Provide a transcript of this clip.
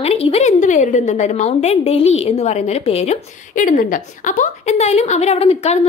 അങ്ങനെ ഇവരെന്ത് പേരിടുന്നുണ്ട്? മൗണ്ടൻ ഡൽഹി എന്ന് പറയുന്ന ഒരു പേരും ഇടുന്നുണ്ട്. അപ്പോൾ എന്തായാലും അവരവിടെ നിൽക്കാനൊന്നും